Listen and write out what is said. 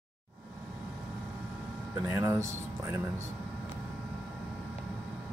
Bananas, vitamins.